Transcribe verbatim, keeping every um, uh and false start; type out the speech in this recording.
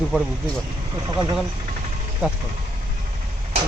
পরে বুঝতেই পারছি তো সকাল সকাল কাজ করে।